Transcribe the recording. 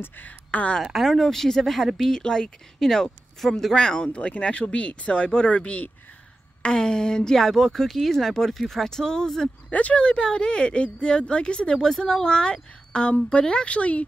I don't know if she's ever had a beet, like, you know, from the ground, like an actual beet. So I bought her a beet. And yeah, I bought cookies and I bought a few pretzels. And that's really about it. Like I said, there wasn't a lot, but it actually